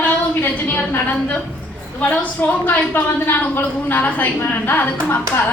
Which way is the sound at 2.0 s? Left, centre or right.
Left.